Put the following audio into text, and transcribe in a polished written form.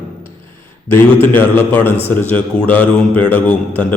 ദൈവത്തിന്റെ അരുളപ്പാടനുസരിച്ച് കൂടാരവും പേടകവും തന്റെ